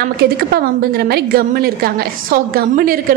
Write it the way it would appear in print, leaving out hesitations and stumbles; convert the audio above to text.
நமக்கு எதுக்குப்பா வம்புங்கிற மாதிரி கம்முன்னு இருக்காங்க. ஸோ கம்முன்னு இருக்கிற.